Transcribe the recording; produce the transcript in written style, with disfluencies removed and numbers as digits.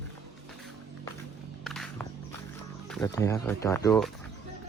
รถแห่ก็จอดอยู่